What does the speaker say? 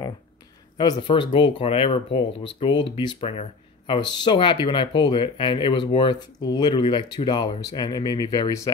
That was the first gold card I ever pulled, was Gold Beastbringer. I was so happy when I pulled it, and it was worth literally like $2, and it made me very sad.